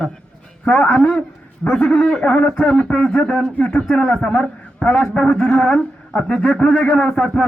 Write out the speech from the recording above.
So আমি basically এখন হচ্ছে আমি পেজে দেন ইউটিউব চ্যানেল আছে আমার পলাশবাবু 01। আপনি যে কোনো জায়গায় আমার সার্চ।